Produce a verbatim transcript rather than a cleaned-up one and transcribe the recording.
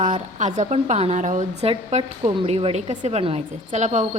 आज आपण पाहणार आहोत झटपट कोंबडी वडे कसे बनवायचे. चला पाहू.